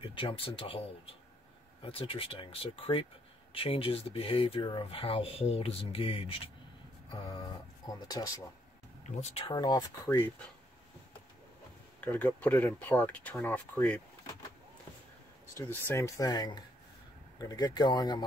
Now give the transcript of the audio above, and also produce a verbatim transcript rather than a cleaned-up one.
It jumps into hold. That's interesting. So creep changes the behavior of how hold is engaged uh, on the Tesla. And let's turn off creep. Got to go put it in park to turn off creep. Let's do the same thing. I'm going to get going. I'm